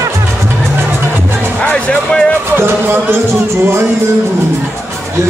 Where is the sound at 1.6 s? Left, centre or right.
Centre.